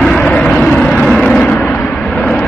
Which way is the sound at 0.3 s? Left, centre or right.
Centre.